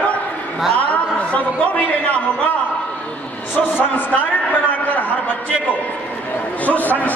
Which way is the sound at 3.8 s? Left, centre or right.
Left.